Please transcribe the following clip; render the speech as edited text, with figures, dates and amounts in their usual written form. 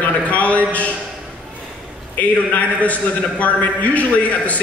Gone to college. 8 or 9 of us lived in an apartment, usually at the same